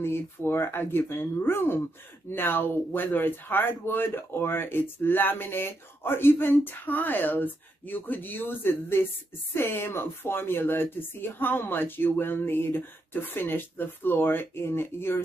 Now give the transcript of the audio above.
Need for a given room. Now, whether it's hardwood or it's laminate or even tiles, you could use this same formula to see how much you will need to finish the floor in your